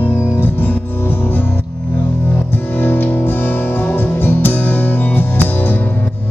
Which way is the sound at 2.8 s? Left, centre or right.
Left.